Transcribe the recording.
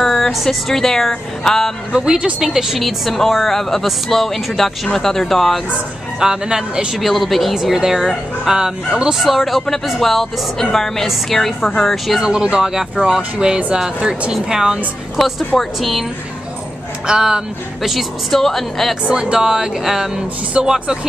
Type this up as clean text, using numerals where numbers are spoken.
Her sister there, but we just think that she needs some more of a slow introduction with other dogs, and then it should be a little bit easier there. A little slower to open up as well. This environment is scary for her. She is a little dog after all. She weighs 13 pounds, close to 14. But she's still an excellent dog. She still walks okay.